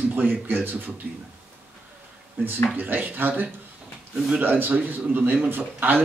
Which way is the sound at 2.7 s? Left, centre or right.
Right.